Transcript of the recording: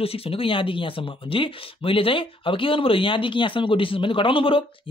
भनेको यहाँदेखि यहाँसम्म भनेपछि मैले चाहिँ अब के गर्नु पऱ्यो, यहाँदेखि यहाँसम्मको डिस्टेन्स मैले घटाउनु पऱ्यो।